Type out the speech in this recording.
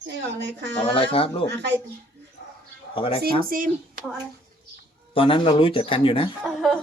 เลขออกอะไรคะ ออกอะไรครับลูก อ่ะใคร ออกอะไร ซิ ครับ มซิม ออกอะไร ตอนนั้นเรารู้จักกันอยู่นะ